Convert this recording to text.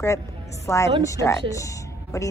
Grip, slide, and stretch. What do you